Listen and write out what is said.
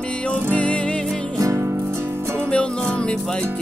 Me ouvir, o meu nome vai.